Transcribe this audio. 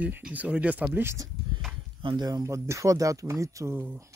Is already established, and but before that we need to